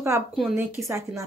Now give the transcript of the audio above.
Kapab konnen kisa ki nan.